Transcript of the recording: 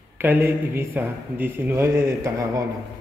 Calle Ibiza, 19 de Tarragona.